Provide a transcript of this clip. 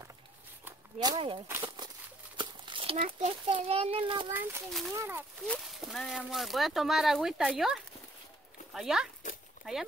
Ya vaya. Más que este nene me va a enseñar aquí. No, mi amor, voy a tomar agüita yo. Allá. Allá.